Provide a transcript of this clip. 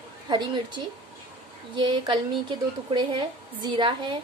हरी मिर्ची, ये कलमी के 2 टुकड़े हैं, ज़ीरा है।